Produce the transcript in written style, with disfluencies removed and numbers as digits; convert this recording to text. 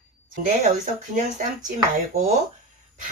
근데 여기서 그냥 삶지 말고.